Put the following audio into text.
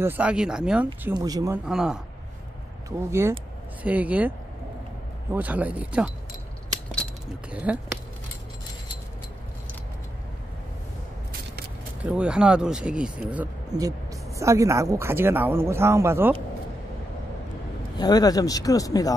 싹이 나면 지금 보시면 하나, 두 개, 세 개, 요거 잘라야 되겠죠? 이렇게. 그리고 하나, 둘, 세 개 있어요. 그래서 이제 싹이 나고 가지가 나오는 거 상황 봐서 야외다 좀 시끄럽습니다.